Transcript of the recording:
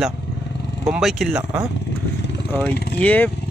बम्बई किला। ये।